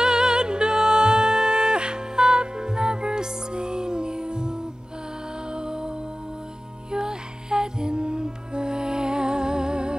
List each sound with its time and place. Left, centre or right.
0.0 s music: right